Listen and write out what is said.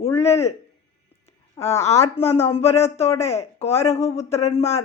ഉള്ളിൽ ആത്മനൊമ്പരത്തോടെ കോരഹുപുത്രന്മാർ.